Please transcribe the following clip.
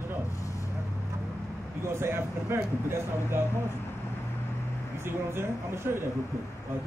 Else? You're gonna say African American, but that's not what God calls you. You see what I'm saying? I'm gonna show you that real quick.